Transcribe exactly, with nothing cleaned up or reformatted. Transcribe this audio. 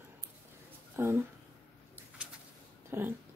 Um, sådan.